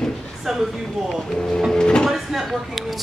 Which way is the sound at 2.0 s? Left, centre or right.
Centre.